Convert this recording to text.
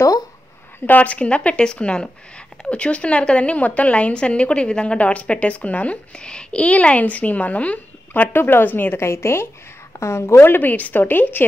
Dots కింద పెట్టేసుకున్నాను. చూస్తున్నారు కదండి, మొత్తం లైన్స్ అన్నీ కూడా ఈ విధంగా డాట్స్ పెట్టేసుకున్నాను. ఈ లైన్స్ని మనం పట్టు బ్లౌజ్ మీదకైతే గోల్డ్ బీడ్స్ తోటి.